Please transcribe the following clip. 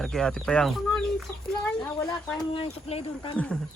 Kay Ate Payang. Ah, wala. Kaya mo nga yung suklay doon. Tama.